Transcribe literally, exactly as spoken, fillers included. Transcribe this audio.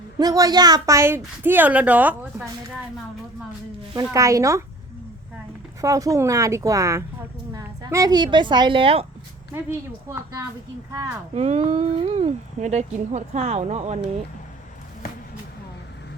นึกว่าย่าไปเที่ยวละดอก โอ๊ยไปไม่ได้เมารถเมาเรือ มันไกลเนาะ อืมไกล เฝ้าทุ่งนาดีกว่า เข้าทุ่งนาซะ แม่พีไปใส่แล้ว แม่พีอยู่ครัวกลางไปกินข้าว อืมไม่ได้กินฮอดข้าวเนาะวันนี้ ไม่ได้กินข้าว